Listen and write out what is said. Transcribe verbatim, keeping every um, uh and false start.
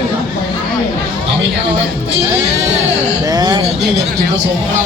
เอาอีกแล้วครับ นี่แหละนี่แหละจุดประสงค์ของเรา